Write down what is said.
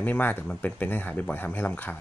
ไม่มากแต่มันเป็นหายบ่อยๆทำให้รำคาญ